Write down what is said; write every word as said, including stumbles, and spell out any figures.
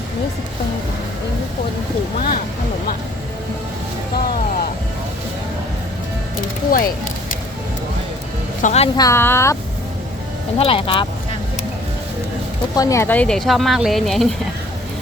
นี่สิบแปดบาทเองทุกคนถูกมากขนมอ่ะ ก็ เป็นกล้วย สองอันครับ เป็นเท่าไหร่ครับ ทุกคนเนี่ยตอนเด็กๆชอบมากเลยเนี่ยเนี่ย